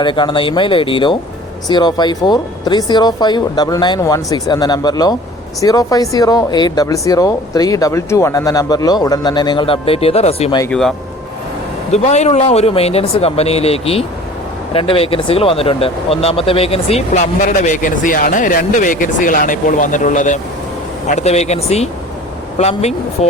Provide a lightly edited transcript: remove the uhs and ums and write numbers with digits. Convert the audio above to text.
താഴെ കാണുന്ന ഇമെയിൽ ഐഡിയിലോ 0543059916 എന്ന നമ്പറിലോ 0508003221 എന്ന നമ്പറിലോ ഉടൻ തന്നെ നിങ്ങളുടെ അപ്ഡേറ്റ് ചെയ്ത റെസ്യൂം അയക്കുക. ദുബായിലുള്ള ഒരു മെയിൻ്റനൻസ് കമ്പനിയിലേക്ക് രണ്ട് വേക്കൻസികൾ വന്നിട്ടുണ്ട്. ഒന്നാമത്തെ വേക്കൻസി പ്ലംബറുടെ വേക്കൻസിയാണ്. രണ്ട് വേക്കൻസികളാണ് ഇപ്പോൾ വന്നിട്ടുള്ളത്. അടുത്ത vacancy plumbing four.